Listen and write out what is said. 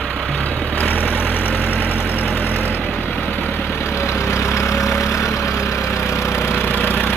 (no speech)